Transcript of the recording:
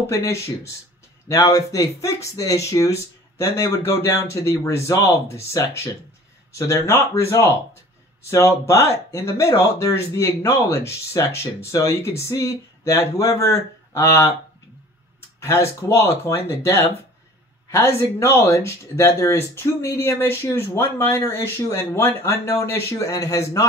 Open issues. Now, if they fix the issues, then they would go down to the resolved section. So they're not resolved. So, but in the middle, there's the acknowledged section. So you can see that whoever has KoalaCoin, the dev, has acknowledged that there is 2 medium issues, 1 minor issue, and 1 unknown issue, and has not